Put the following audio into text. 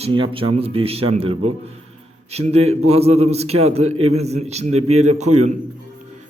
İçin yapacağımız bir işlemdir bu. Şimdi bu hazırladığımız kağıdı evinizin içinde bir yere koyun.